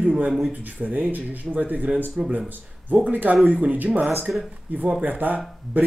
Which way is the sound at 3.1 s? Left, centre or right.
Right.